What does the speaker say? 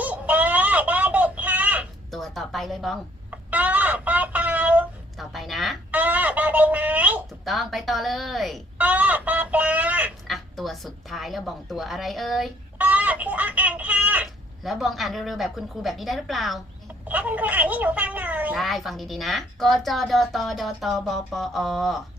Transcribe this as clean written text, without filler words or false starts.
ดอดอเด็กค่ะ ตัวต่อไปเลยบอง อตอเต่า ต่อไปนะ อบอใบไม้ ถูกต้องไปต่อเลย อปอปลา อ่ะตัวสุดท้ายแล้วบองตัวอะไรเอ่ย อคือออ่างค่ะ แล้วบองอ่านเร็วๆแบบคุณครูแบบนี้ได้หรือเปล่า ถ้าคุณครูอ่านให้หนูฟังหน่อย ได้ฟังดีๆนะกจดตดตบปอ.